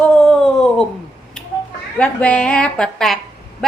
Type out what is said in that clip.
ม แวบแวบแปบแปบ